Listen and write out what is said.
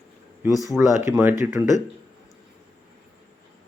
യൂസ്ഫുള്ളാക്കി മാറ്റിയിട്ടുണ്ട്.